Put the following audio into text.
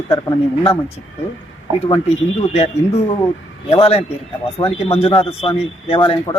తరపున మేము ఉన్నామని చెప్తూ ఇటువంటి హిందూ దేవాలయం పేరిట, వాస్తవానికి మంజునాథ స్వామి దేవాలయం కూడా.